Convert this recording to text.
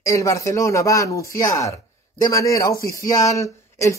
El Barcelona va a anunciar de manera oficial el